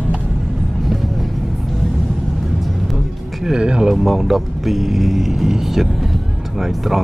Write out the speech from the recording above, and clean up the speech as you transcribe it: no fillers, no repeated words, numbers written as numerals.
OK ឥឡូវម៉ោង12ជិតថ្ងៃត្រង់។